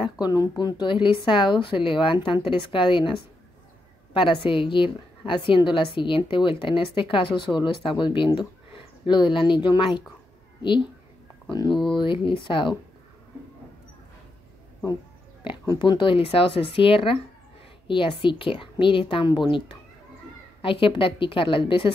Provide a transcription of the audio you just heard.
Con un punto deslizado se levantan 3 cadenas para seguir haciendo la siguiente vuelta. En este caso solo estamos viendo lo del anillo mágico y con nudo deslizado, con punto deslizado se cierra y así queda. Mire tan bonito. Hay que practicar las veces.